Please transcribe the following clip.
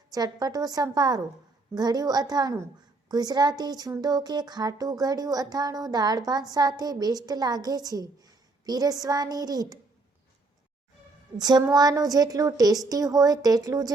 ચટપટો સંભારો. ગળ્યું અથાણું. ગુજરાતી છુંદો કે ખાટું ગળ્યું અથાણું દાળ ભાત સાથે બેસ્ટ લાગે છે. પીરસવાની રીત. જમવાનું જેટલું ટેસ્ટી હોય તેટલું જ.